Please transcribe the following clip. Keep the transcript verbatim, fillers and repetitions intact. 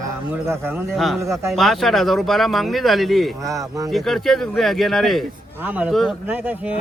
हा, मुलगा सांगून दे. हा. मुलगा काय? पासष्ट हजार रुपयाला मागणी झालेली आहे. हा, मागणी. तिकडचेच घे- घेणारे. तो- आम्हाला पोट नाही का?